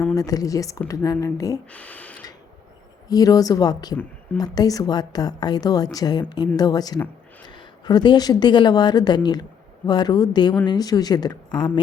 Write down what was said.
తెలియజేసుకుంటున్నానండి. ఈరోజు వాక్యం మత్తయి సువార్త 5వ అధ్యాయం 8వ వచనం. హృదయ శుద్ధి గల వారు ధన్యులు, వారు దేవునిని చూచెదరు. ఆమేన్.